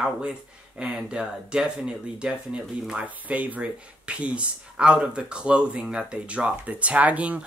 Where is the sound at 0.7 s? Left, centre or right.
Centre.